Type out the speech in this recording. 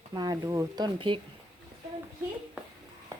มาดูต้นพริก ต้นพริก